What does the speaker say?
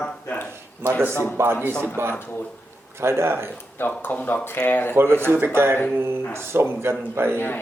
ได้ มัดละ10 บาท20 บาท ขายได้ ดอกคงดอกแครอะไร คนก็ซื้อไปแกงส้มกันไป ง่าย